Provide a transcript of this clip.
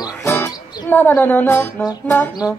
Na na na na na na na.